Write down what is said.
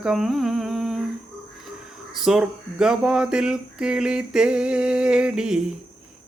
സ്വർഗവാതിൽ കിളി തേടി.